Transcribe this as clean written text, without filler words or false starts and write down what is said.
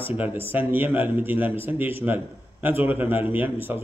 Siniflərdə sən niyə müəllimi dinləmirsən? Deyir ki, müəllim, mən coğrafiya müəllimiyəm, misal.